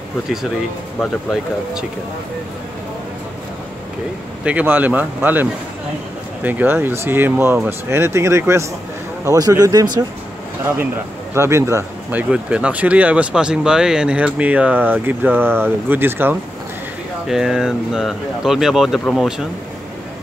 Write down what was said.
Rotisserie butterfly cut chicken. Okay. Thank you, Malim. Ha? Malim. Thank you. Ha? You'll see him more. Anything request? What's your good name, sir? Rabindra. Rabindra, my good friend. Actually, I was passing by and he helped me give the good discount and told me about the promotion.